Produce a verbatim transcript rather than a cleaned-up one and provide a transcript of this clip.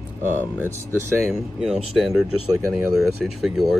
Um, it's the same, you know, standard, just like any other S H Figuarts.